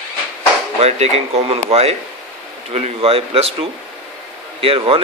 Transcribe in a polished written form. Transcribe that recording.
By taking common y, it will be y plus 2. Here 1.